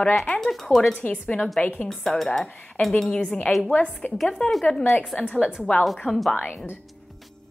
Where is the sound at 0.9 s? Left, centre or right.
Left.